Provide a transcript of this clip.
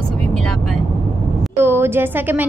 से भी मिला पाए। तो जैसा कि मैंने।